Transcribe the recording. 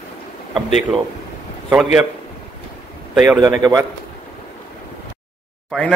अब देख लो, समझ गए आप? तैयार हो जाने के बाद। फाइनल।